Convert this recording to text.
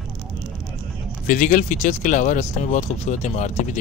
Physical features के अलावा रास्ते में बहुत खूबसूरत इमारतें भी।